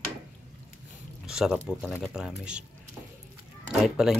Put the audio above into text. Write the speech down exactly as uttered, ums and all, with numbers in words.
Sarap po talaga, promise. Kahit pala.